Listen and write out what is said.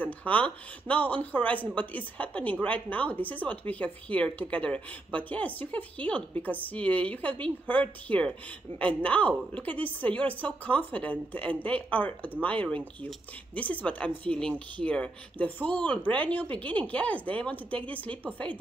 Huh? Now on horizon, but it's happening right now. This is what we have here together. But yes, you have healed because you have been hurt here. And now, look at this, you are so confident and they are admiring you. This is what I'm feeling here. The Fool, brand new beginning. Yes, they want to take this leap of faith.